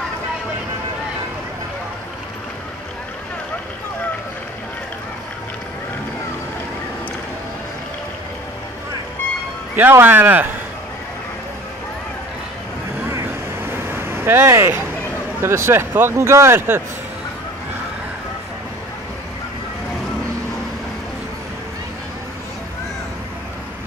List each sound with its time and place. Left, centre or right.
9.8 s speech: right
13.1 s vehicle: right
15.4 s speech: right